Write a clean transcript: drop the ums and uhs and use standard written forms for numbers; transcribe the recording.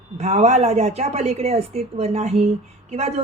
भावाला ज्याच्या पलीकडे अस्तित्व नाही किंवा जो.